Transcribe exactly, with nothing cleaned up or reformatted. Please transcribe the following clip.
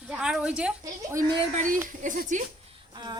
আর ওই যে ওই মেয়ের বাড়ি এসেছি। আর।